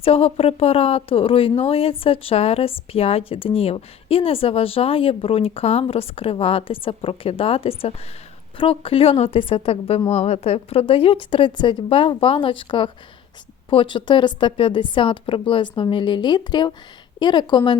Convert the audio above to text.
Цього препарату руйнується через 5 днів і не заважає брунькам розкриватися, прокидатися, проклюнутися, так би мовити. Продають 30Б в баночках по 450 приблизно мілілітрів і рекомендують.